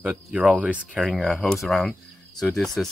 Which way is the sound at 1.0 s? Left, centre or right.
Centre.